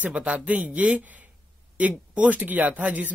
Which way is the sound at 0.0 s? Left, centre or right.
Right.